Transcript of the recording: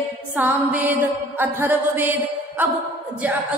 सामवेद, अथर्ववेद। अब।